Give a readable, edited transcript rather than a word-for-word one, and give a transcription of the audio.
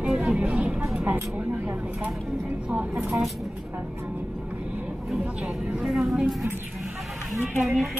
Your seatbelt fastened until the captain turns off the fasten seatbelt sign. Please check the surroundings and ensure. Be ready.